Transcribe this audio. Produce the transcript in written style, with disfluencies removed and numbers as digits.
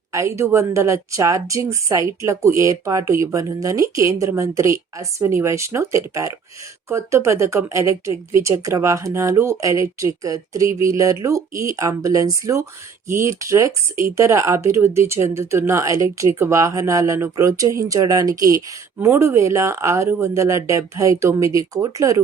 500 charging సైట్లకు ఏర్పాటు ఇవ్వనుందని కేంద్ర మంత్రి అశ్విని వైష్ణవ్ తెలిపారు. కొత్త పథకం ఎలక్ట్రిక్ ద్విచక్ర వాహనాలు, ఎలక్ట్రిక్ త్రీ వీలర్లు, ఈ అంబులెన్స్లు, ఈ ట్రక్స్, ఇతర అభివృద్ధి చెందుతున్న ఎలక్ట్రిక్ వాహనాలను ప్రోత్సహించడానికి 3,679 కోట్ల.